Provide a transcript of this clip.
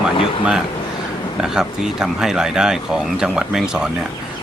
มาเยอะมาก นะครับที่ทำให้รายได้ของจังหวัดแม่ฮ่องสอนเนี่ย